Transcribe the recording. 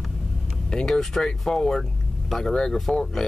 And go straight forward like a regular forklift.